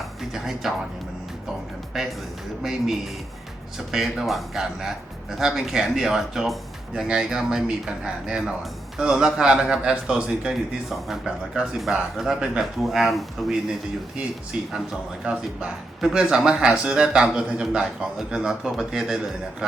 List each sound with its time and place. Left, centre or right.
0.0 s music: centre
2.0 s speech: centre
3.8 s speech: centre
14.5 s speech: centre
16.0 s speech: centre